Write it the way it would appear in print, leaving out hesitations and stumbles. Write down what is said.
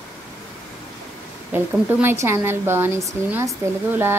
Welcome to my channel Bhavani Srinivas Telugu.